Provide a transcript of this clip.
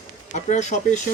আপনারা শপে এসে।